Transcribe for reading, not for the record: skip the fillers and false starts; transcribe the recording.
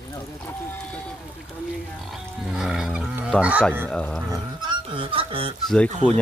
Nhưng mà toàn cảnh ở dưới khu nhà.